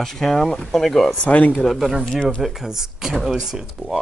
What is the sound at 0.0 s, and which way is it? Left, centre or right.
Speech, centre.